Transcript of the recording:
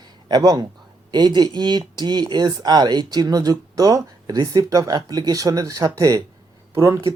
এবং এই যে ETSR এই চিহ্নযুক্ত রিসিপ্ট অফ অ্যাপ্লিকেশনের সাথে পূরণকৃত।